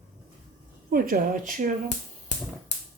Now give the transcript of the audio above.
Ocağı açıyorum.